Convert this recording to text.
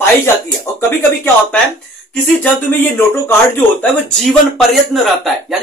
पाई जाती है। और कभी कभी क्या होता है, किसी जंतु में ये नोटोकार्ड जो होता है वो जीवन पर्यंत रहता है, यानी।